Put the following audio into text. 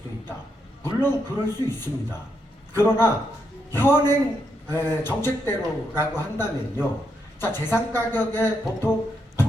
있다. 물론 그럴 수 있습니다. 그러나 현행 정책대로라고 한다면요. 자, 재산 가격에 보통